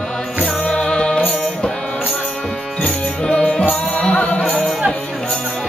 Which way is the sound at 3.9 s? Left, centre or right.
Left.